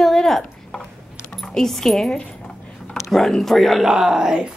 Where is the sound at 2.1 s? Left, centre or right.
Centre.